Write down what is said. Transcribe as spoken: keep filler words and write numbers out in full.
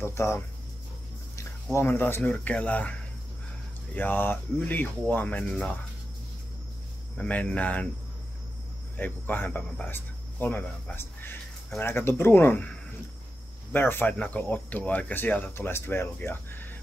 Tota, huomenna taas nyrkkeillään ja ylihuomenna me mennään, ei kun kahden päivän päästä, kolmen päivän päästä. Me mennään katsomaan Brunon Bare Fight Knuckle ottelua, eli sieltä tulee sitten vlogia.